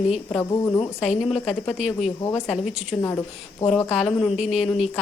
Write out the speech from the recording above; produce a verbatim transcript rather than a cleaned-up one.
ప్రభువును సైన్యములకు అధిపతియగు యెహోవా సెలవిచ్చుచున్నాడు. పూర్వకాలము నుండి నేను నీ.